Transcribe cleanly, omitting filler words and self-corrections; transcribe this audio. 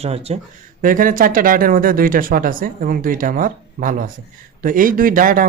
হচ্ছে। তো এখানে চারটা ডায়োডের মধ্যে দুইটা শর্ট আছে এবং দুইটা আমার ভালো আছে। তো এই দুই ডায়োড।